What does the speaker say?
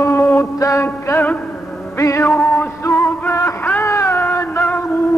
المتكبر سبحان.